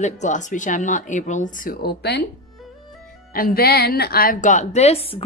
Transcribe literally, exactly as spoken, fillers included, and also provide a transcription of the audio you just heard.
Lip gloss, which I'm not able to open. And then I've got this.